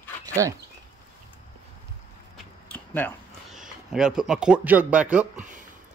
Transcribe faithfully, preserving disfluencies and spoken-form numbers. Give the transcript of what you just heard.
Okay. Now, I gotta put my quart jug back up.